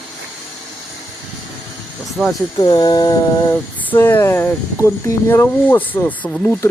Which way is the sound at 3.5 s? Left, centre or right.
Left.